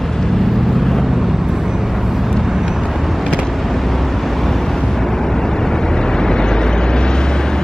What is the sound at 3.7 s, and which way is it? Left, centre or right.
Vehicle, centre.